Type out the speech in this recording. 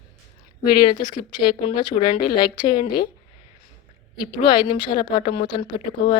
వీడియోని అయితే స్కిప్ చేయకుండా చూడండి, లైక్ చేయండి. ఇప్పుడు 5 నిమిషాల పాటు మూతను పెట్టుకోవాలి.